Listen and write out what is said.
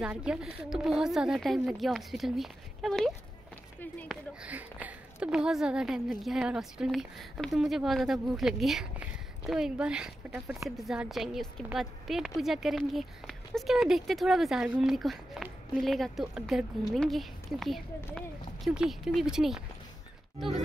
इंतज़ार किया तो बहुत ज़्यादा टाइम लग गया हॉस्पिटल में। क्या बोल रही है? कुछ नहीं, चलो। तो बहुत ज़्यादा टाइम लग गया यार हॉस्पिटल में। अब तो मुझे बहुत ज़्यादा भूख लग गई है, तो एक बार फटाफट से बाज़ार जाएंगे, उसके बाद पेट पूजा करेंगे, उसके बाद देखते थोड़ा बाज़ार घूमने को मिलेगा तो अगर घूमेंगे, क्योंकि कुछ नहीं। तो।